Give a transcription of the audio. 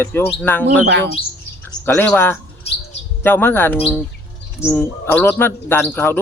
อยู่นั่งเบิ่งอยู่ ก็เลยว่า เจ้ามากันเอารถมาดันเขา